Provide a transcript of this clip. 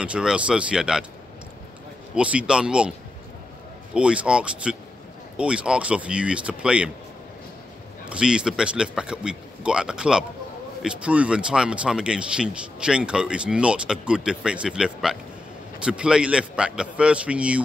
To Real Sociedad. What's he done wrong? Always asks of you is to play him, because he is the best left back that we got at the club. It's proven time and time again, Zinchenko is not a good defensive left back. To play left back, the first thing you